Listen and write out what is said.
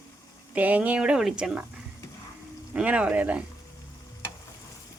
തേങ്ങയുടെ വെളിച്ചെണ്ണ അങ്ങനെ പറയല്ലേ.